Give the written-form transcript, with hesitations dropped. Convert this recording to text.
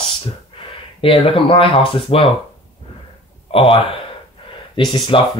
Yeah, look at my house as well. Oh, this is lovely.